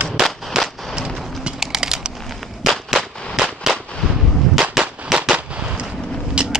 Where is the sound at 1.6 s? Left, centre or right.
Centre.